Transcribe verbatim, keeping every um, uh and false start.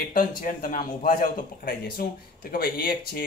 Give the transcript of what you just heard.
Pattern છે અને તમે આમ ઊભા જાવ તો પકડાઈ જાય. શું? તો કે ભાઈ એક છે.